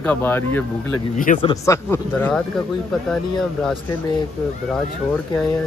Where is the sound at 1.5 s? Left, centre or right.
Centre.